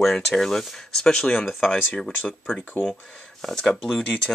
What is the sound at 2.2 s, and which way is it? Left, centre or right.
Speech, left.